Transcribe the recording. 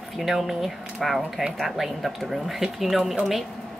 If you know me, wow, okay, that lightened up the room. If you know me, oh mate.